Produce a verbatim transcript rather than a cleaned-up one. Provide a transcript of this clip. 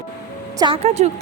চাকাযুক্ত।